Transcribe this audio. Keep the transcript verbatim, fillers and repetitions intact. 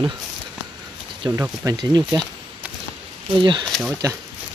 Chọn ra của bạn chế nhục chứ. Ôi giời, cháu cha.